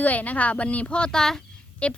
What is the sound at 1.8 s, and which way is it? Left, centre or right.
Speech, left.